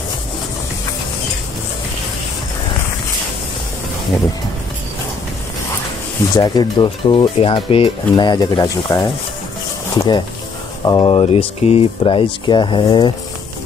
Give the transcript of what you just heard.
ये देखिए जैकेट दोस्तों, यहाँ पे नया जैकेट आ चुका है, ठीक है। और इसकी प्राइस क्या है?